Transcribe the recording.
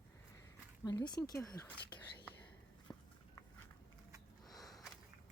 Малюсінькі огірочки вже є.